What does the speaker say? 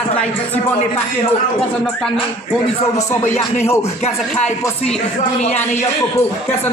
जीवन नै पाक्ने हो, गाँजा नतान्ने होमिजहरू सबै आफ्नै हो। गाँजा खाएपछि दुनियाँ नै अर्को हो। गाँजा।